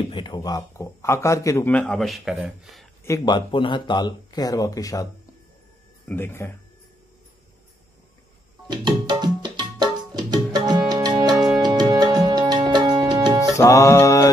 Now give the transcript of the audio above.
Fit होगा आपको। आकार के रूप में अवश्य करें। एक बार पुनः ताल कहरवा के साथ देखें। सा।